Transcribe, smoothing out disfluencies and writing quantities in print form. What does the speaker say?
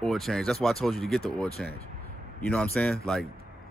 Oil change. That's why I told you to get the oil change. You know what I'm saying? Like,